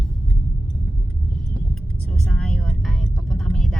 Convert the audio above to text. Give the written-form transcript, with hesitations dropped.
So sa ngayon ay papunta kami ni